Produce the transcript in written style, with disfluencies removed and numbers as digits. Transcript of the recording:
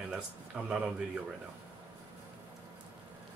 I'm not on video right now.